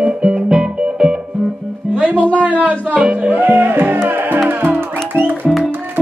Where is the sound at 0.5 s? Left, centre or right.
Centre.